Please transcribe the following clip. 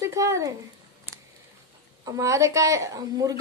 खा रहे हैं। हमारे का मुर्गा।